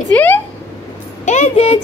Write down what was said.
যে এই যে।